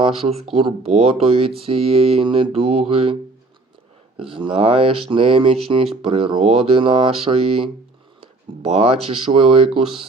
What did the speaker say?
Нашу скорботу від цієї недуги, знаєш немічність природи нашої, бачиш велику